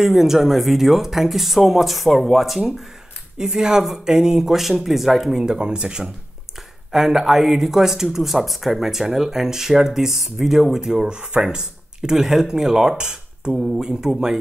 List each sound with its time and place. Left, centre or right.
0.0 s speech: centre
3.3 s speech: centre
5.4 s speech: centre